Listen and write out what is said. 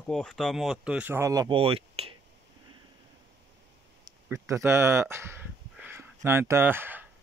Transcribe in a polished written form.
Kohtaa moottorisahalla poikki. Että näin tää.